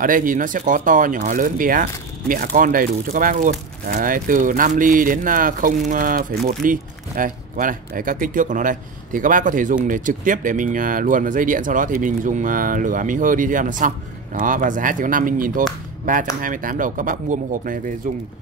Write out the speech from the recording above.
Ở đây thì nó sẽ có to nhỏ lớn bé, mẹ con đầy đủ cho các bác luôn. Đấy, từ 5 ly đến 0,1 ly. Đây, qua này, đấy các kích thước của nó đây. Thì các bác có thể dùng để trực tiếp để mình luồn vào dây điện, sau đó thì mình dùng lửa mình hơ đi cho em là xong. Đó, và giá chỉ có 50.000 thôi. 328 đầu các bác mua một hộp này về dùng.